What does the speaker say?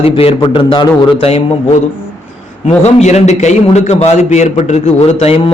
பாதிப்பு ஏற்பட்டிருந்தாலும் ஒரு தயம்மம் போதும். முகம் இரண்டு கை முழுக்க பாதிப்பு ஏற்பட்டிருக்கு, ஒரு தயம்மம்.